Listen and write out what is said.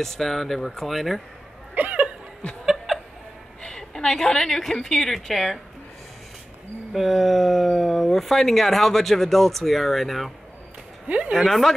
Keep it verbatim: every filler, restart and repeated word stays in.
Just found a recliner. And I got a new computer chair. Uh, we're finding out how much of adults we are right now. Who knew? And I'm not